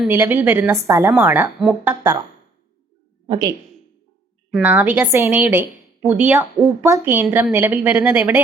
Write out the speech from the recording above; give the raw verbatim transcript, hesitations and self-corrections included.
നിലവിൽ വരുന്ന സ്ഥലമാണ് മുട്ടത്തറ. ഓക്കെ, നാവികസേനയുടെ പുതിയ ഉപകേന്ദ്രം നിലവിൽ വരുന്നത് എവിടെ?